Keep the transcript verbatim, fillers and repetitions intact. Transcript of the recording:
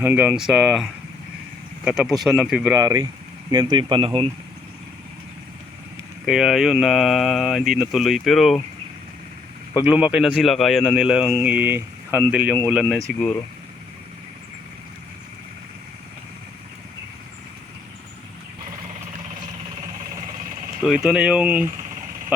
Hanggang sa katapusan ng February. Ganito yung panahon. Kaya yun na uh, hindi natuloy. Pero pag lumaki na sila, kaya na nilang i-handle yung ulan na yun siguro. So ito na yung